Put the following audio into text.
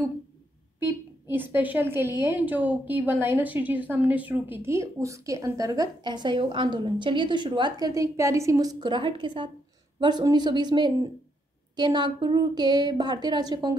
UP special के लिए जो कि one liner series हमने शुरू की थी उसके अंतर्गत असहयोग आंदोलन। चलिए तो शुरुआत करते हैं एक प्यारी सी मुस्कुराहट के साथ। वर्ष 1920 में के नागपुर के भारतीय राष्ट्रीय कांग्रेस।